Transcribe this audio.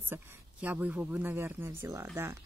Я бы его, наверное, взяла, да.